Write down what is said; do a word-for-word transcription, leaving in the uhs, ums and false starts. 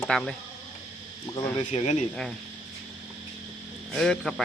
ตามเลย มันก็ต้องได้เสียเงินอีก เออ เอิดเข้าไป